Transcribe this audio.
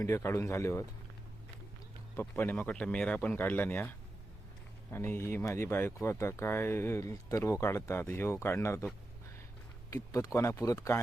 Video काढून झाले होत. पप्पाने मग वाटतं मेरा पण काढला नाही. आणि ही माझी बायको आता काय तरवो काढतात, ह्यो काढणार तो कितपत कोणा पुरत काय.